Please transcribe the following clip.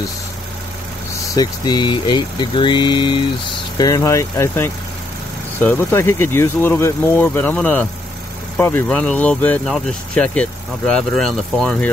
68 degrees Fahrenheit, I think. So it looks like it could use a little bit more, but I'm gonna probably run it a little bit and I'll just check it. I'll drive it around the farm here.